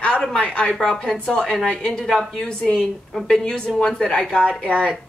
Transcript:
Out of my eyebrow pencil, and I ended up using, I've been using ones that I got at